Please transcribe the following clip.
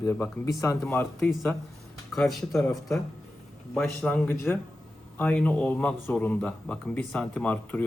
Bakın 1 santim arttıysa karşı tarafta başlangıcı aynı olmak zorunda. Bakın 1 santim arttırıyor.